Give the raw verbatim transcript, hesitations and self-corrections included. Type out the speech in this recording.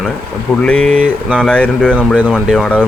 പുള്ളി നാലായിരം രൂപ നമ്മുടെ കയ്യിൽ നിന്ന് വണ്ടി വാടക.